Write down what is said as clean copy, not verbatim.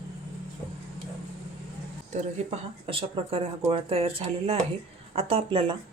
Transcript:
तर हे पहा, अशा प्रकारे हा गोळा तयार झालेला आहे. आता आपल्याला